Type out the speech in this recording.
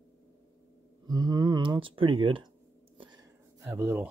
That's pretty good. I have a little